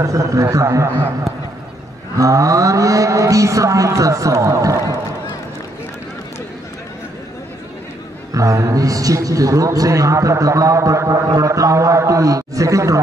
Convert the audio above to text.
रहता है। और ये दिशाहीन सा शॉट और निश्चित रूप से यहाँ पर दबाव बढ़ता हुआ टीम सेकंड।